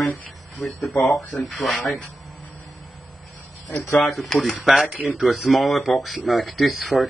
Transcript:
With the box and try to put it back into a smaller box like this, for